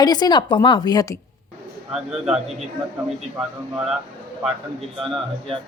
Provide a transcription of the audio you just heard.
Medicine આપવામાં આવી હતી. આજરોજ હાજી ખિદમત કમિટી પાટણ દ્વારા પાટણ જિલ્લાના હજ.